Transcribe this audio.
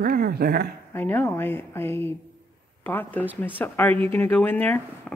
There. I know. I bought those myself. Are you going to go in there?